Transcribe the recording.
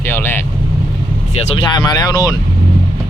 เที่ยวแรก เสียสมชายมาแล้วนู่น